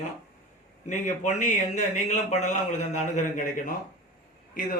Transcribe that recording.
நீங்கள் பண்ணி எங்கே நீங்களும் பண்ணலாம், உங்களுக்கு அந்த அனுகிரகம் கிடைக்கணும். இது.